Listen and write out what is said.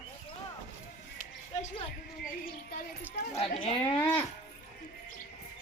કશું વાંધો નહીં, તારે. અરે.